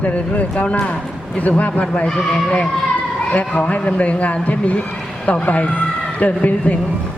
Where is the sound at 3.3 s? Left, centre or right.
Left.